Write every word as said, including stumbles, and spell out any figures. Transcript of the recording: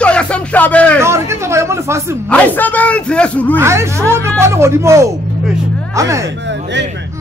Yasemhlabeni. Ka gore ke taba ya mo lefaseng mo. Ayisebenzi ezulwini. Ga e šome kwa legodimong. Amen.